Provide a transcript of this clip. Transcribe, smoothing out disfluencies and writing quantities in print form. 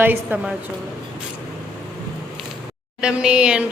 Guys, તમારે જોડે મેડમની.